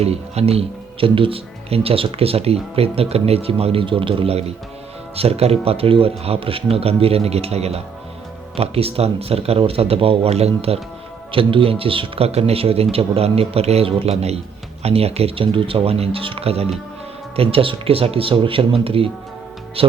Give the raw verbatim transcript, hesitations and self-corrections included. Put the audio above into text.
आणि चंदू यांच्या सुटकेसाठी प्रयत्न करण्याची मागणी जोर धरू लागली. सरकारी पातळीवर हा प्रश्न गांभीर्याने घेतला गेला. पाकिस्तान सरकारवरचा दबाव वाढल्यानंतर चंदू यांची सुटका करण्याशिवाय त्यांच्यापुढे अन्य पर्यायच उरला नाही आणि अखेर चंदू चव्हाण यांची सुटका झाली. त्यांच्या सुटकेसाठी संरक्षण मंत्री.